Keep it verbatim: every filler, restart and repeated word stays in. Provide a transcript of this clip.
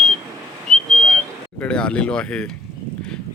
इकडे आलेलो आहे.